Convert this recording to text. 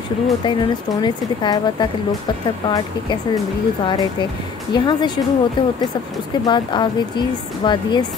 शुरू होता है। इन्होंने स्टोन एज से दिखाया हुआ था कि लोग पत्थर काट के कैसे ज़िंदगी गुजार रहे थे। यहाँ से शुरू होते होते सब उसके बाद आ गए जी वादी।